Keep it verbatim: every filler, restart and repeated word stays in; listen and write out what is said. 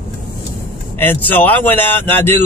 And so I went out and I did